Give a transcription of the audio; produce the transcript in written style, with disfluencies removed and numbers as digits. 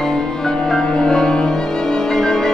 (no speech)